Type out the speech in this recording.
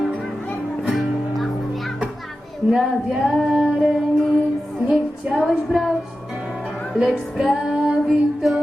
Na wiarę nic nie chciałeś brać, lecz sprawił to.